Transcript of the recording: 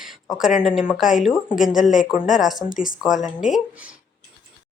ఒక 2 నిమ్మకాయలు గింజలు లేకుండా రసం తీసుకోవాలండి.